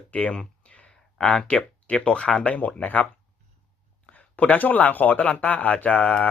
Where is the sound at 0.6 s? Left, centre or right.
Left.